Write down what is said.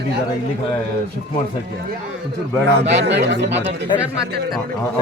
ಇದ್ದಾರೆ ಇಲ್ಲಿ ಶಿಫ್ಟ್ ಮಾಡ್ಸೋಕ್ಕೆ ಒಂಚೂರು ಬೇಡ ಅಂತ ಹೇಳಿ ಒಂದು ಇದು ಮಾಡಿ.